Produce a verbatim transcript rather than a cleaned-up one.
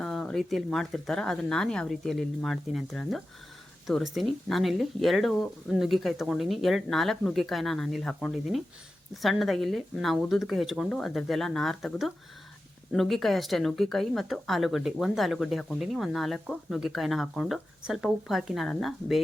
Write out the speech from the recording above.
ರೀತಿಯಲ್ಲಿ ಮಾಡ್ತಿರ್ತಾರೆ. ಅದನ್ನು ನಾನು ಯಾವ ರೀತಿಯಲ್ಲಿ ಇಲ್ಲಿ ಮಾಡ್ತೀನಿ ಅಂತ ಹೇಳಂದು ತೋರಿಸ್ತೀನಿ. ನಾನಿಲ್ಲಿ ಎರಡು ನುಗ್ಗೆಕಾಯಿ ತೊಗೊಂಡಿನಿ. ಎರಡು ನಾಲ್ಕು ನುಗ್ಗೆಕಾಯಿನ ನಾನಿಲ್ಲಿ ಹಾಕ್ಕೊಂಡಿದ್ದೀನಿ. ಸಣ್ಣದಾಗಿ ಇಲ್ಲಿ ನಾವು ಉದ್ದುದಕ್ಕೆ ಹೆಚ್ಕೊಂಡು ಅದರದ್ದೆಲ್ಲ ನಾರು ತೆಗೆದು ನುಗ್ಗೆಕಾಯಿ ಅಷ್ಟೇ, ನುಗ್ಗೆಕಾಯಿ ಮತ್ತು ಆಲೂಗಡ್ಡೆ, ಒಂದು ಆಲೂಗಡ್ಡೆ ಹಾಕ್ಕೊಂಡಿನಿ. ಒಂದು ನಾಲ್ಕು ನುಗ್ಗೆಕಾಯಿನ ಹಾಕ್ಕೊಂಡು ಸ್ವಲ್ಪ ಉಪ್ಪು ಹಾಕಿ ನಾನು ಅದನ್ನ ಬೇಯ.